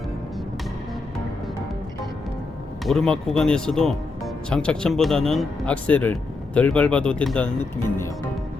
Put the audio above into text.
오르막 구간에서도 장착 전보다는 악셀을 덜 밟아도 된다는 느낌이 있네요.